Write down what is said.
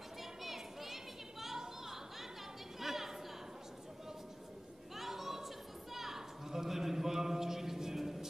Потерпеть, времени полно, надо отыграться. Получится, Саш. На татами 2 утешительные.